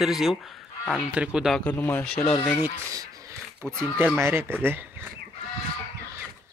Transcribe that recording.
Târziu. Anul trecut, dacă nu mă înșel, au venit puțin tel mai repede.